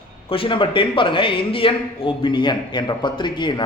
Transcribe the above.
Question number 10 பாருங்க. Indian opinion என்ற பத்திரிகையை